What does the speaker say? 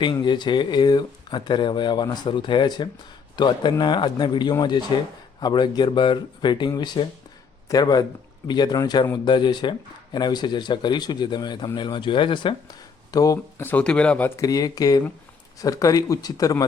જે છે એ અત્યારે હવે આવવાના શરૂ થયા છે. તો અત્યારના આજના વિડીયોમાં જે છે આપણે 11-12 વેઇટિંગ વિશે, ત્યારબાદ બીજા ત્રણ ચાર મુદ્દા જે છે એના વિશે ચર્ચા કરીશું, જે તમે થંબનેલમાં જોયા જ હશે. તો સૌથી પહેલાં વાત કરીએ કે સરકારી ઉચ્ચતર.